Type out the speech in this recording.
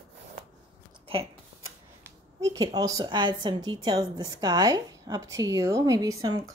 Okay. We could also add some details of the sky, up to you. Maybe some